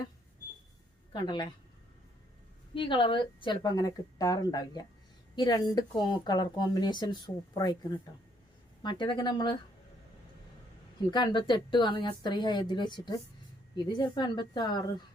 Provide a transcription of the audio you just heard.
കണ്ടല്ലേ? ഈ കളറ് ചിലപ്പോൾ അങ്ങനെ കിട്ടാറുണ്ടാവില്ല. ഈ രണ്ട് colour combination super ആയിക്കണം കേട്ടോ. മറ്റേതൊക്കെ നമ്മൾ എനിക്ക് 58 ആണ് ഞാൻ അത്രയും ഇതിൽ വെച്ചിട്ട്. ഇത് ചിലപ്പോൾ 56.